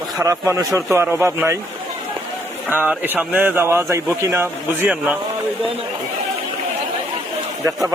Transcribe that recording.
খারাপ মানুষর তো আর অভাব নাই। আর এই সামনে যাওয়া যাইব কিনা বুঝিয়ার না। দেখতা।